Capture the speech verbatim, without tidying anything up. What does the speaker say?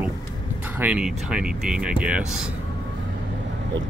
Tiny, tiny ding, I guess.